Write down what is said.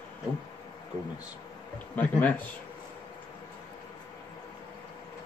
Oh, goodness. Make a mess.